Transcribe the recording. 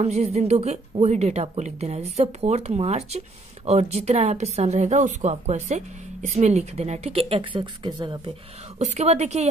जिस दिन दोगे वही डेट आपको लिख देना है, जैसे 4 मार्च और जितना यहाँ पे सन रहेगा उसको आपको ऐसे इसमें लिख देना है, ठीक है, XX के जगह पे। उसके बाद देखिए।